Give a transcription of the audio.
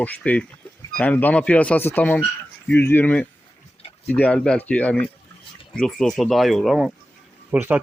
Hoş değil. Yani dana piyasası tamam 120 ideal, belki yani 130 olsa daha iyi olur ama fırsat.